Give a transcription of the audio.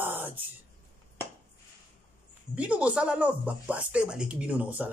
Bino bosala love, bapasteur baleki bino na kosala.